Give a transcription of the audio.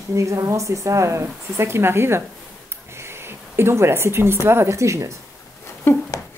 Inexorablement, c'est ça qui m'arrive. Et donc voilà, c'est une histoire vertigineuse.